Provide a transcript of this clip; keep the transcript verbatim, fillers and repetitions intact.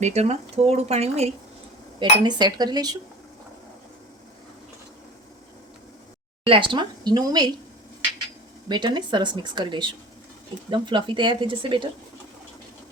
બેટરમાં થોડું પાણી ઉમેરી બેટરને સેટ કરી લઈશું. લાસ્ટમાં ઈનો ઉમેરી બેટરને સરસ મિક્સ કરી લઈશું. એકદમ ફ્લફી તૈયાર થઈ જશે બેટર.